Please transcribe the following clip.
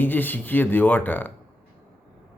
এই যে শিখিয়ে দেওয়াটা।